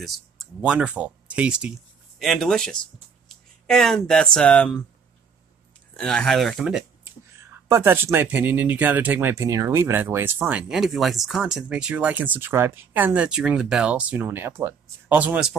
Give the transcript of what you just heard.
Is wonderful, tasty, and delicious. And I highly recommend it. But that's just my opinion, and you can either take my opinion or leave it. Either way, it's fine. And if you like this content, make sure you like and subscribe, and that you ring the bell so you know when I upload. Also, want to support